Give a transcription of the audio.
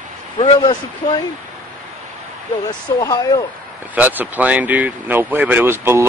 For real, that's a plane? Yo, that's so high up. If that's a plane, dude, no way, but it was below.